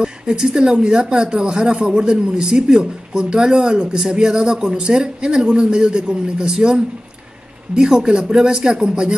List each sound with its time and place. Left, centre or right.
0.0 s speech: centre